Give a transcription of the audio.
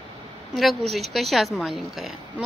Ракушечка, сейчас маленькая.